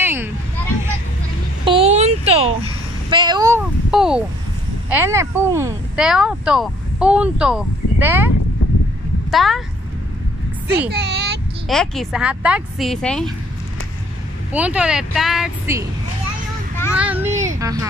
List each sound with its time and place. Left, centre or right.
0.0 s a sound: centre
1.6 s a sound: centre
4.8 s speech: centre
9.3 s speech: centre
10.9 s speech: right
11.7 s speech: centre
14.5 s speech: centre
16.9 s a child's voice: centre